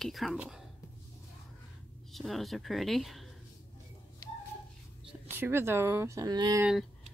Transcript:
Crumble. So those are pretty. So two of those, and then